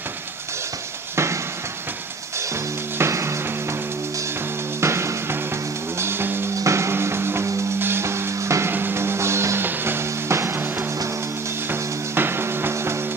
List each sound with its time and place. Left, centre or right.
1.1 s a sound: right
3.0 s music: right
4.7 s music: right
6.6 s music: right